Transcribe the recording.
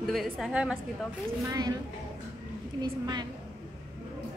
Duwe usaha, Mas Gito. Smile. Gini smile.